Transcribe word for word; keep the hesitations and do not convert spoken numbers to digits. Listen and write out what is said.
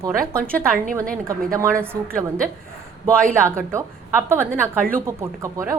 போகிறேன். கொஞ்சம் தண்ணி வந்து எனக்கு மிதமான சூட்டில் வந்து பாயில் ஆகட்டும். அப்போ வந்து நான் கல்லுப்பு போட்டுக்க போகிறேன்.